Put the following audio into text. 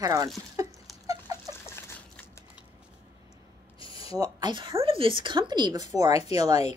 Hat on. I've heard of this company before, I feel like.